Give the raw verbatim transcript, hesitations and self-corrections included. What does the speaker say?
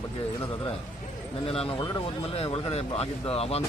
ಬಗ್ಗೆ ಹೇಳೋದಾದ್ರೆ, ನಿನ್ನೆ ನಾನು ಒಳಗಡೆ ಹೋದ್ಮೇಲೆ ಒಳಗಡೆ ಆಗಿದ್ದ ಅವಾಂತರ.